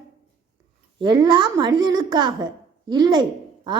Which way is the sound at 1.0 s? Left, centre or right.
Centre.